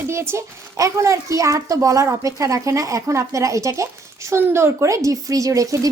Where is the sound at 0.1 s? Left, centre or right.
Right.